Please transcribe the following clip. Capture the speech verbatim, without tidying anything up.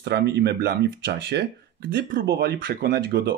Lustrami i meblami w czasie, gdy próbowali przekonać go do.